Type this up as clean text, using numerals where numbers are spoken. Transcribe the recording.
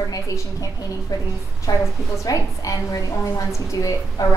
Organization campaigning for these tribal people's rights, and we're the only ones who do it around.